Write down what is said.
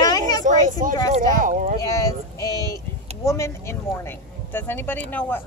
I have Bryson dressed up as a woman in mourning. Does anybody know what